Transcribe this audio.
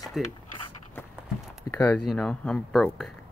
Sticks because, you know, I'm broke.